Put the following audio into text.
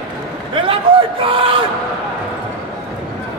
Mennään voittoon!